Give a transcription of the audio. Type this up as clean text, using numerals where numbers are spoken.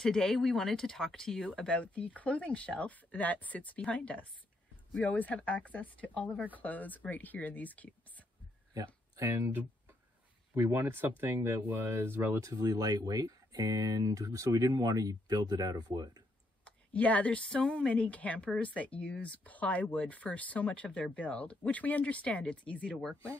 Today we wanted to talk to you about the clothing shelf that sits behind us. We always have access to all of our clothes right here in these cubes. Yeah, and we wanted something that was relatively lightweight, and so we didn't want to build it out of wood. Yeah, there's so many campers that use plywood for so much of their build, which we understand it's easy to work with.